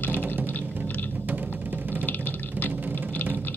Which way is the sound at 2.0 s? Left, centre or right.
Left.